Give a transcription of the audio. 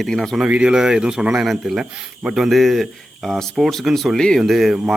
நான் சொன்ன வீடியோவில் எதுவும் சொன்னேன்னா என்னன்னு தெரியல. பட் வந்து ஸ்போர்ட்ஸுக்குன்னு சொல்லி வந்து.